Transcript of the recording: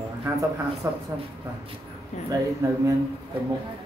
50 50សិនបាទ ដីនៅមានទៅមុខ។